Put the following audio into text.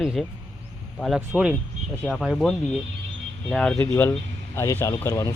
છે. પાલક છોડીને પછી આ ભાઈ બોંધી દઈએ એટલે આ અડધી દિવાલ આજે ચાલુ કરવાનું.